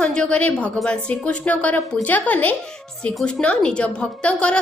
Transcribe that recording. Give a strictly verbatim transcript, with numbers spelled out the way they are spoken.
ସଂଯୋଗରେ ଭଗବାନ ଶ୍ରୀକୃଷ୍ଣଙ୍କର ପୂଜା କଲେ ଶ୍ରୀକୃଷ୍ଣ ନିଜ ଭକ୍ତଙ୍କର।